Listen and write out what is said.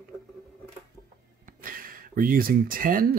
We're using 10